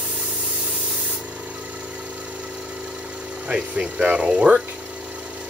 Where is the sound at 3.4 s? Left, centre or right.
Centre.